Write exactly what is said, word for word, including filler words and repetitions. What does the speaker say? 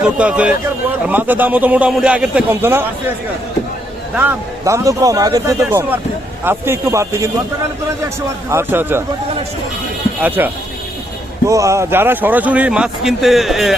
ধরতে আছে। আর মাছের দামও তো মোটামুটি আগের থেকে কমছে না? দাম দাম তো কম, আগের চেয়ে তো কম, আজকে একটু বাড়তি কিন্তু। আচ্ছা আচ্ছা আচ্ছা। তো আহ, যারা সরাসরি মাছ কিনতে এ,